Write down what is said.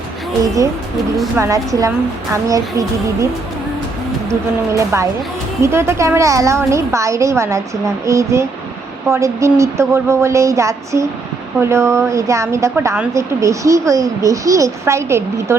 এই যে রিলস বানাচ্ছিলাম আমি আর প্রীতি দিদি দুজনে মিলে বাইরে, ভিতরে তো ক্যামেরা অ্যালাউ নেই, বাইরেই বানাচ্ছিলাম। এই যে পরের দিন নৃত্য করবো বলেই যাচ্ছি হলো। এই যে আমি দেখো ডান্স একটু বেশি বেশি এক্সাইটেড, ভিতরে।